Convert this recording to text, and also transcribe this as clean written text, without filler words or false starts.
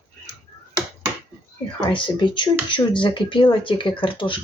І хай собі чуть-чуть закипіла тільки картошка.